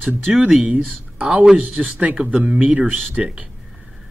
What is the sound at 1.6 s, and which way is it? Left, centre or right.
Speech, right.